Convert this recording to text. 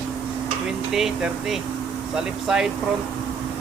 20, 30. Sa left side front.